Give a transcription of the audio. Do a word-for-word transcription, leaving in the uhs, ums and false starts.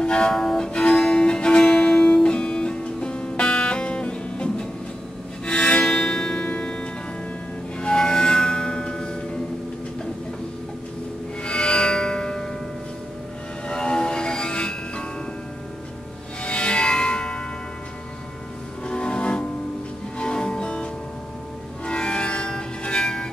(no speech)